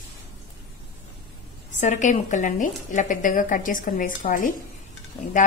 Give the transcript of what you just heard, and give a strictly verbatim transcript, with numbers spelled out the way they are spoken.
సొరకాయ ముక్కలండి ఇలా పెద్దగా కట్ చేసుకొని వేసుకోవాలి.